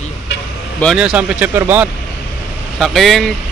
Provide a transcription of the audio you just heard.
Bannya sampai ceper banget. Saking